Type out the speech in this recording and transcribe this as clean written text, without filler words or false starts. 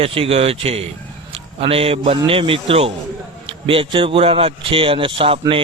બેસી ગયો છે અને બંને મિત્રો બેચરપુરાના જ છે અને સાપને.